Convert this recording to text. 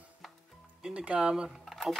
In de kamer, op.